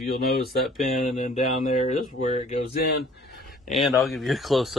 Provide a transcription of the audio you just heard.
You'll notice that pin, and then down there is where it goes in. And I'll give you a close-up.